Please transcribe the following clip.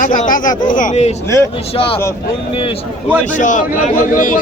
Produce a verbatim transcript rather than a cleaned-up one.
উনিশ, উনিশশো উনিশ, উনিশশো উনিশ।